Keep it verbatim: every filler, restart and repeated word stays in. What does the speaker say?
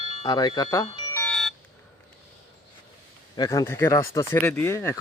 আড়াই কাটা। এখান থেকে রাস্তা ছেড়ে দিয়ে এখন।